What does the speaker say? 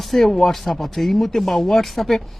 আছে, হোয়াটসঅ্যাপ আছে, ইমোতে বা হোয়াটসঅ্যাপে।